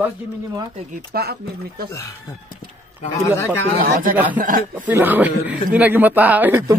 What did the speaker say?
Boss, Jimmy mo ha, kay gipaak ni mitos. Pila ko. Di lagi mata.